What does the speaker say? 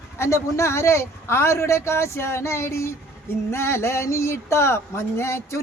എന്റെ പുന്നാരെ ആരുടെ കാശാനടി ഇന്നലെ നീയിട്ട മഞ്ഞ.